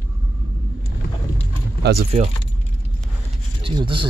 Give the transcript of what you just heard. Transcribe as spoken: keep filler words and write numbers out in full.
How's it feel? Dude, this is